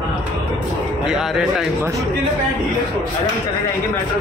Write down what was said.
ये आ रहे हैं टाइम पास। अरे हम चले जाएंगे मेट्रो।